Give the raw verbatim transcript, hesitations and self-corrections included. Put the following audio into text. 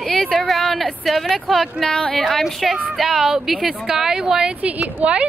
It is around seven o'clock now and I'm stressed out because Sky wanted to eat. Why